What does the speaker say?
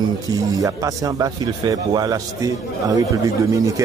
Ki ap pase anba fil fè pou al achte an Repiblik Dominikèn.